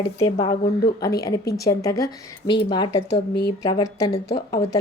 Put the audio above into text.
బాగుండు అని అనిపించేంతగా మీ మాటతో, మీ ప్రవర్తనతో అవతల.